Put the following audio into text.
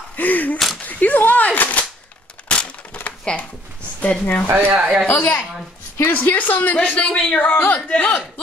He's alive. Okay, he's dead now. Oh, yeah. Okay. Here's something interesting. Quit moving your arm. Look,